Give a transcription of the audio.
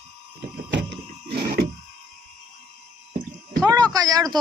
થોડોક જ અડધો.